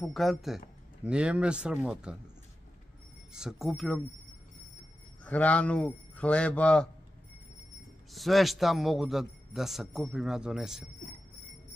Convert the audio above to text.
Kante, nije me sramota. Sakupljam hranu, hleba, sve šta mogu da sakupim, ja donesem.